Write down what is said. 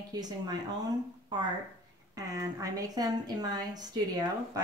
Using my own art, and I make them in my studio by